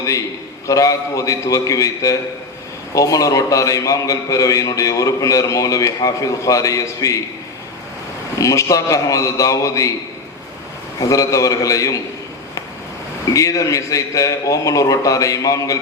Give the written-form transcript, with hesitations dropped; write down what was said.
ஓதி கிராத் ஓதி துவக்கி வைத்த ஓமலூர் வட்டார இமாம்கள் பேரவையினுடைய உறுப்பினர் மௌலவி ஹாஃபிஸ் காரி SP Mushtaq Ahmad Dawoodi ஹசரத் அவர்களையும், கீதம் இசைத்த ஓமலூர் வட்டார இமாம்கள்